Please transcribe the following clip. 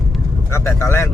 ครับแต่ตอนแรก